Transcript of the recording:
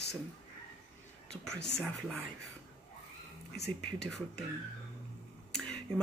To preserve life is a beautiful thing. You